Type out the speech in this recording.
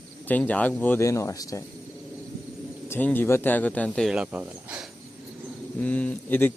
Change ಆಗ್ಬೋದೇನೋ ಅಷ್ಟೇ. Change ಇವತ್ತೇ ಆಗುತ್ತೆ ಅಂತ ಹೇಳೋಕ್ಕಾಗಲ್ಲ. ಇದಕ್ಕೆ.